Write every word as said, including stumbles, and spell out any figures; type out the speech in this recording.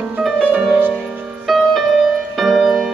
(no speech)